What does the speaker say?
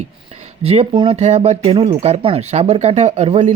જે પૂર્ણ થયા બાદ તેનું લોકાર્પણ સાબરકાંઠા અરવલ્લી.